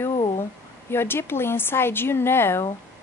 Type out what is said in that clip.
You're deeply inside, you know.